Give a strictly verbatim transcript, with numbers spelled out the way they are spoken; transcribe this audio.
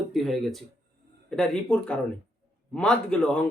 হয়ে গেছে। এটা রিপুর কারণে। মাত গেল অহংকার।